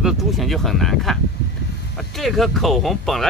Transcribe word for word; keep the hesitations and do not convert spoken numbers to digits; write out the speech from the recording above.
的猪形就很难看。啊，这颗口红本来。